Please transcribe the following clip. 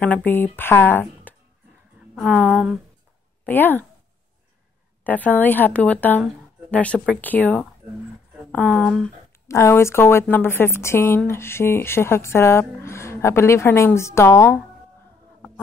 Gonna be packed. But yeah, definitely happy with them. They're super cute. I always go with number 15. She hooks it up. I believe her name's Doll.